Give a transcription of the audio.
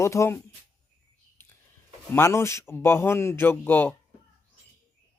প্রথম মানুষ বহনযোগ্য।